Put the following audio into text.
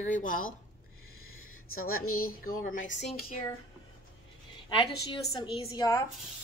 Very well. So let me go over my sink here. I just used some Easy Off.